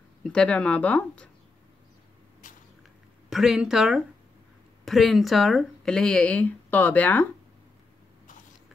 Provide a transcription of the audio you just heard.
نتابع مع بعض. Printer، printer اللي هي إيه؟ طابعة.